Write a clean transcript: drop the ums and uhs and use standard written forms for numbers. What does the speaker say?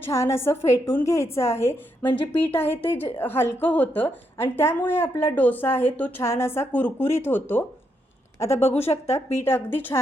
छान असं फेटून घ्यायचं आहे, म्हणजे पीठ आहे ते हलकं होतं आणि त्यामुळे आपला डोसा आहे तो छान असा कुरकुरीत होतो. आता बघू शकता पीठ अगदी छान.